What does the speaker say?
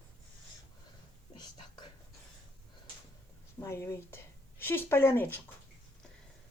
Ось так. Має вийти. 6 паляничок.